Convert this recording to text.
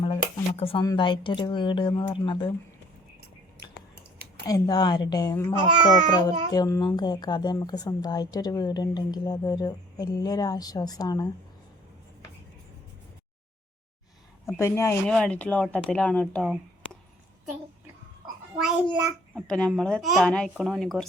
നമുക്ക് സ്വന്തമായിട്ടൊരു വീട് എന്ന് പറഞ്ഞത് എന്താ, ആരുടെയും വാക്കോ പ്രവൃത്തിയോ ഒന്നും കേൾക്കാതെ നമുക്ക് സ്വന്തമായിട്ടൊരു വീടുണ്ടെങ്കിൽ അതൊരു വലിയൊരു ആശ്വാസമാണ്. അപ്പം ഇനി അതിന് വേണ്ടിയിട്ടുള്ള ഓട്ടത്തിലാണ് കേട്ടോ. അപ്പം നമ്മൾ എത്താനായിക്കണു. ഇനി കുറച്ച്.